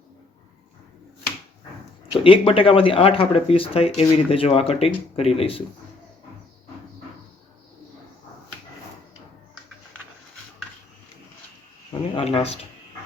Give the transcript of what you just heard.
તો એક બટેકામાંથી 8 આપણે પીસ થાય એવી રીતે જો આ કટિંગ કરી લઈશું. અને આ લાસ્ટ.